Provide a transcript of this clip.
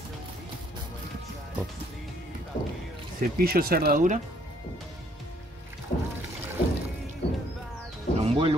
Cepillo cerdadura. Lo envuelvo.